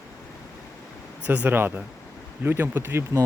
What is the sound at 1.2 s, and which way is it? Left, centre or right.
Speech, right.